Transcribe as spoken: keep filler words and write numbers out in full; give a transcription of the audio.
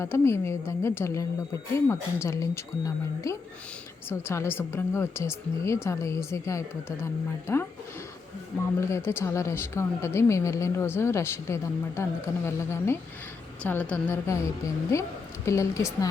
తర్వాత మేము ఈ విధంగా జల్లెడలో పెట్టి మొత్తం జల్లించుకున్నామండి. సో చాలా శుభ్రంగా వచ్చేస్తుంది, చాలా ఈజీగా అయిపోతుంది అనమాట. మామూలుగా అయితే చాలా రష్గా ఉంటుంది. మేము వెళ్ళిన రోజు రష్ లేదనమాట, అందుకని వెళ్ళగానే చాలా తొందరగా అయిపోయింది. పిల్లలకి స్నాక్స్.